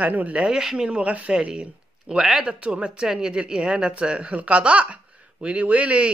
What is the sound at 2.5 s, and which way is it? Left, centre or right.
Speech, right.